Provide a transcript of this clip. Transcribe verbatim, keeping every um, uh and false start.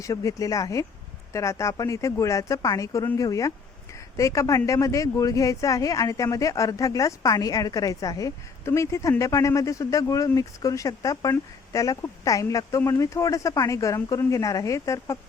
हिशोब घेतलेला आहे. तर आता आपण इथे गुळाचं पाणी करून घेऊया. तर एका भांड्यामध्ये गूळ घ्यायचा आहे आणि त्यामध्ये अर्धा ग्लास पाणी ॲड करायचं आहे. तुम्ही इथे थंड पाण्यामध्ये सुद्धा गूळ मिक्स करू शकता, पण त्याला खूप टाईम लागतो, म्हणून मी थोडंसं पाणी गरम करून घेणार आहे. तर फक्त.